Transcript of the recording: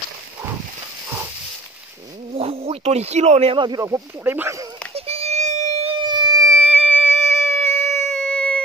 โอ้ย ตัวนี้กิโลแน่นอนพี่น้อง ผมพูดได้บ่